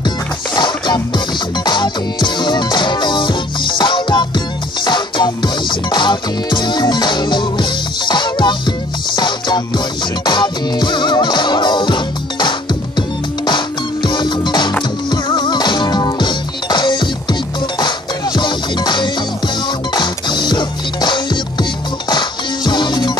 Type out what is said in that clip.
(no speech)